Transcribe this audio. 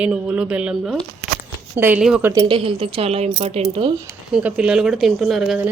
నువ్వులు బెల్లంలో డైలీ ఒకటి తింటే హెల్త్కి చాలా ఇంపార్టెంట్. ఇంకా పిల్లలు కూడా తింటున్నారు కదా.